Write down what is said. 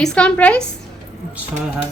Discount price? 6000।